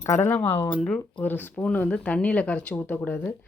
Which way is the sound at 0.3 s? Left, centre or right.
Left.